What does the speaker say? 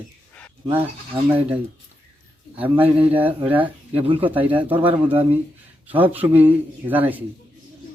না, আমি নাই, আমি মারি নাই। এটা ভুল কথা। এটা দরবারের মধ্যে আমি সব সময় জানাইছি।